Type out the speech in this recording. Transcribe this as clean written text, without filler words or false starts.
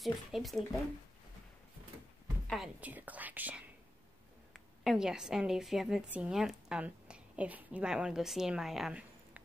Babe sleeping. Added to the collection. Oh yes, and if you haven't seen yet, if you might want to go see in my